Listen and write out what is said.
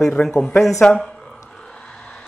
Pedir recompensa.